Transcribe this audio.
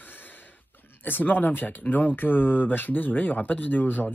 C'est mort dans le fiac. Donc, je suis désolé, il n'y aura pas de vidéo aujourd'hui.